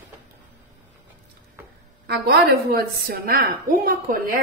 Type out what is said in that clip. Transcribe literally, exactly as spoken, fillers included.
Agora eu vou adicionar uma colher.